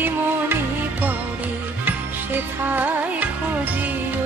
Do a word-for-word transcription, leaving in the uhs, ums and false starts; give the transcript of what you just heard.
মনে পড়ে সেথায় খুঁজিও।